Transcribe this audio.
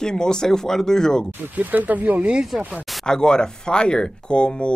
Queimou, saiu fora do jogo. Por que tanta violência, rapaz? Agora, fire, como